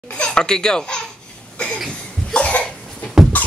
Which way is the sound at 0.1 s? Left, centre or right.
Centre.